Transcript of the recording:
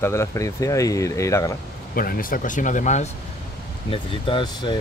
De la experiencia e ir a ganar. Bueno, en esta ocasión además necesitas